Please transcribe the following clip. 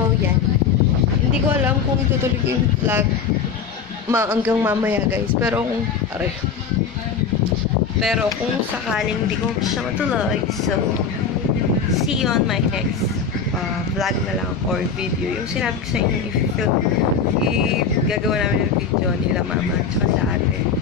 Yan. Hindi ko alam kung itutuloy ko yung vlog hanggang mamaya, guys. Pero kung sakaling hindi ko siya matuloy, so, see you on my next vlog na lang or video. Yung sinabi ko sa inyo, if gagawa namin ng video nila mama at saka nila ate.